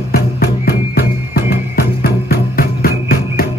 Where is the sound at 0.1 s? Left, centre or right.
Left.